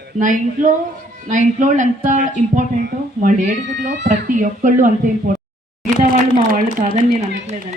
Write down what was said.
నా ఇంట్లో వాళ్ళు ఎంత ఇంపార్టెంటో వాళ్ళ ఏడుగురిలో ప్రతి ఒక్కళ్ళు అంతే ఇంపార్టెంట్. మిగతా వాళ్ళు మా వాళ్ళు కాదని నేను అనట్లేదండి.